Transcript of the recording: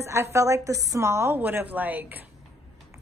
I felt like the small would have like